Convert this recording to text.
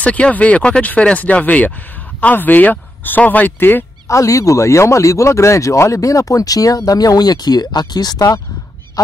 Isso aqui é aveia. Qual que é a diferença de aveia? A aveia só vai ter a lígula, e é uma lígula grande. Olha bem na pontinha da minha unha aqui. Aqui está a